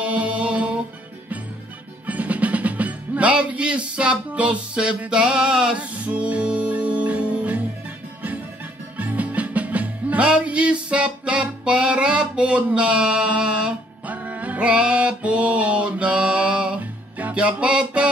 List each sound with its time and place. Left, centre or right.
0.0 s music: right
2.0 s music: right
5.8 s music: right
8.9 s music: right
10.2 s music: centre
14.6 s music: right